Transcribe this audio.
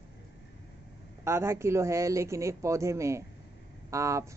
आधा किलो है, लेकिन एक पौधे में आप।